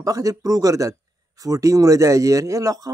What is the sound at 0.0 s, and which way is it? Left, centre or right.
A man's voice, right.